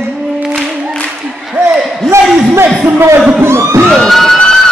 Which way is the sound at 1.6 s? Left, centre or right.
Right.